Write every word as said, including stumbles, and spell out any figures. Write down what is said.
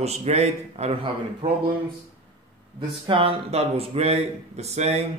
Was great, I don't have any problems. The scan, that was great, the same.